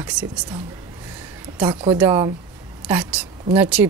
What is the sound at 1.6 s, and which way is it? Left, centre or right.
Speech, centre.